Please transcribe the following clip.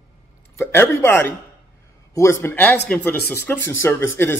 For everybody who has been asking for the subscription service, it is